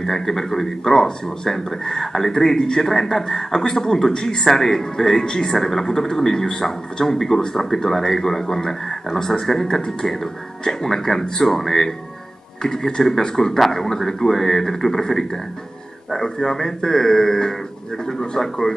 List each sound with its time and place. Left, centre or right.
0.0 s speech: centre
5.6 s speech: centre